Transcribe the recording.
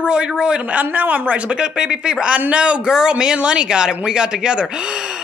You're right, you're right. I'm like, I know I'm right. She's like, I got baby fever. I know, girl. Me and Lenny got it when we got together.